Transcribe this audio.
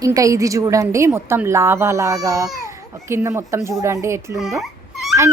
ఇంకా ఇది చూడండి, మొత్తం లావా లాగా కింద మొత్తం చూడండి ఎట్లుందో. అండ్.